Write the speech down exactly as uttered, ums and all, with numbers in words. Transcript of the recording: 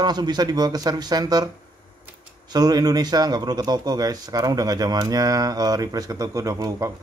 Langsung bisa dibawa ke service center seluruh Indonesia, nggak perlu ke toko guys. Sekarang udah nggak zamannya uh, replace ke toko, udah perlu.